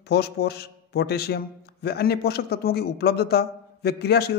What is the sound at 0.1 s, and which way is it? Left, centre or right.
A man's voice, left.